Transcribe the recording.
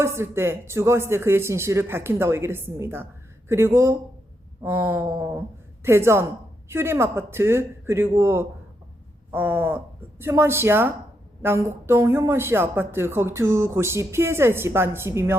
죽어있을 때 그의 진실을 밝힌다고 얘기를 했습니다. 그리고 대전 휴림 아파트 그리고 휴먼시아 난곡동 휴먼시아 아파트 거기 두 곳이 피해자의 집이며.